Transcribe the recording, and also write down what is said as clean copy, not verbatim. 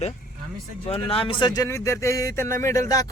पण आम्ही सज्जन विद्यार्थी आहे, त्यांना मेडल दाखव.